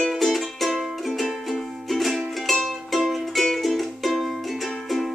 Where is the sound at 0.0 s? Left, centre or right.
Centre.